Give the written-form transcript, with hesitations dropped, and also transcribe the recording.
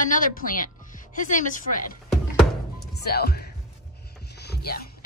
Another plant. His name is Fred. So, yeah.